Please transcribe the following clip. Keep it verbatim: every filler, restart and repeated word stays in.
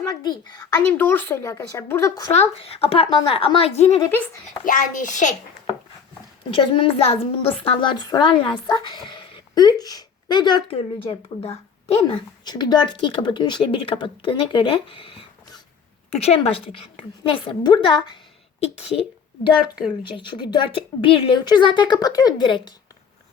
Değil. Annem doğru söylüyor arkadaşlar. Burada kural apartmanlar ama yine de biz yani şey çözmemiz lazım. Bunu da sınavlarda sorarlarsa üç ve dört görülecek burada. Değil mi? Çünkü dört ikiyi kapatıyor. üç ile biri kapattığına göre üç en başta çünkü. Neyse, burada iki, dört görülecek. Çünkü dört, bir ile üçü zaten kapatıyor direkt.